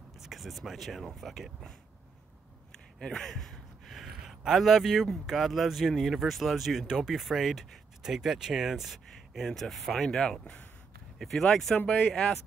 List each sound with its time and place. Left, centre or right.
0.2 s a man's voice: centre
3.0 s a man's voice: centre
11.1 s a man's voice: centre
11.8 s speech: centre